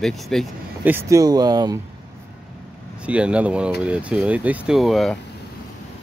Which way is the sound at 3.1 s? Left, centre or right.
Centre.